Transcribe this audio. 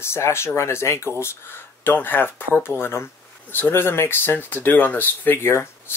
The sash around his ankles don't have purple in them, so it doesn't make sense to do it on this figure.